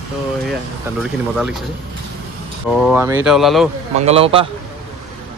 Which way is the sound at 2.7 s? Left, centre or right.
Centre.